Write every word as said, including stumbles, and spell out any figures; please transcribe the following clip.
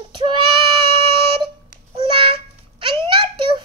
Tread la and not too.